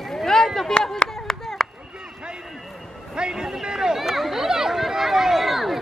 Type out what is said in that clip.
Good, Sophia. Who's there? Who's there? Go get it, Peyton. Peyton in the middle.